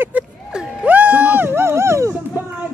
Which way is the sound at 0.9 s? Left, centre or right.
Right.